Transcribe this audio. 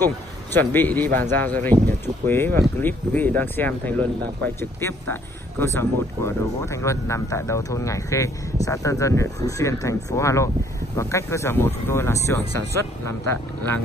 Cùng chuẩn bị đi bàn giao gia đình nhà chú Quế. Và clip quý vị đang xem, Thành Luân đang quay trực tiếp tại cơ sở 1 của đồ gỗ Thành Luân, nằm tại đầu thôn Ngải Khê, xã Tân Dân, huyện Phú Xuyên, thành phố Hà Nội. Và cách cơ sở 1 chúng tôi là xưởng sản xuất nằm tại làng.